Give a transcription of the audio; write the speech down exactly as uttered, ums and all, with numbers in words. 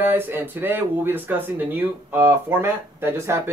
Guys, and today we'll be discussing the new uh, format that just happened.